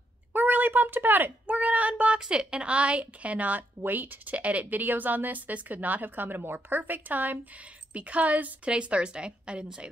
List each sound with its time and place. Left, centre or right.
0.3 s a sound: right
1.5 s speech: right
2.1 s a woman's voice: centre